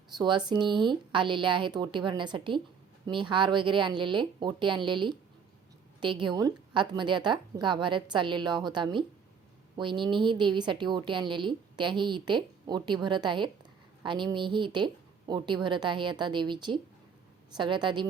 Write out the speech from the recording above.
सुवासिनीही आलेल्या आहेत ओटी भरण्यासाठी. मी हार वगैरे आणलेले, ओटी आणलेली, ते घेऊन आतमध्ये आता गाभाऱ्यात चाललेलो आहोत आम्ही. वहिनीनीही देवीसाठी ओटी आणलेली, त्याही इथे ओटी भरत आहेत आणि मीही इथे ओटी भरत आहे आता देवीची. सगळ्यात आधी.